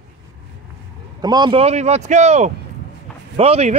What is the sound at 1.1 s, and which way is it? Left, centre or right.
Speech, centre.